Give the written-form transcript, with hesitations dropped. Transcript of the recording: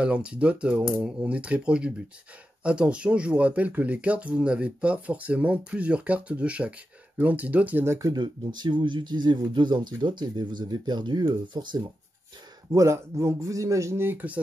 L'antidote, on est très proche du but. Attention, je vous rappelle que les cartes, vous n'avez pas forcément plusieurs cartes de chaque. L'antidote, il n'y en a que deux. Donc si vous utilisez vos deux antidotes, eh bien, vous avez perdu forcément. Voilà, donc vous imaginez que ça